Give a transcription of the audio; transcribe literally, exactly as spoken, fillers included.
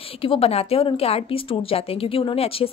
कि वो बनाते हैं और उनके आर्ट पीस टूट जाते हैं क्योंकि उन्होंने अच्छे से।